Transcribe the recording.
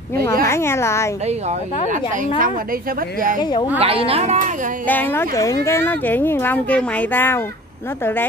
Nhưng mà phải nghe lời. Đi rồi lãnh tiền xong rồi đi xe buýt về. Cái vụ mà nó đó rồi đang nói chuyện, cái nói chuyện với Long kêu mày tao, nó từ đây.